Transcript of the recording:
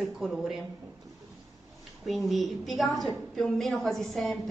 Il colore. Quindi il pigato è più o meno quasi sempre